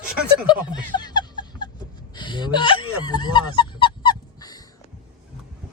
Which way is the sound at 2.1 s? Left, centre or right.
Centre.